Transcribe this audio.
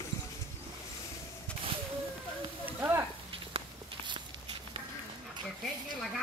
ᱠᱮᱴᱮᱡ ᱜᱮ ᱞᱟᱜᱟᱣ᱾